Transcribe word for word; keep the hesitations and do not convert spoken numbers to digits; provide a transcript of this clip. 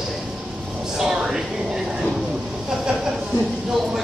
Sorry. No, oh my.